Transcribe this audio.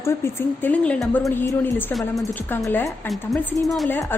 Rakul breath Singh தெலுங்குல number 1 ஹீரோனி லிஸ்ட்ல வலம் வந்துட்டு இருக்காங்களே. அண்ட் தமிழ் சினிமாவில்.